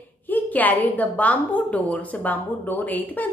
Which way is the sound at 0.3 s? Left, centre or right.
Left.